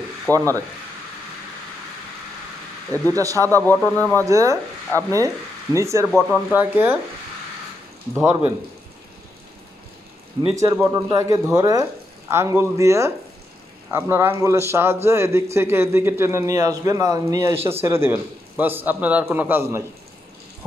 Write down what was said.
কর্নারে এই দুইটা সাদা বটনের মাঝে আপনি নিচের বটনটাকে ধরবেন। নিচের বটনটাকে ধরে আঙ্গুল দিয়ে আপনার আঙ্গুলের সাহায্যে এদিক থেকে এদিকে টেনে নিয়ে আসবেন আর নিয়ে এসে ছেড়ে দেবেন। বাস, আপনার আর কোনো কাজ নাই।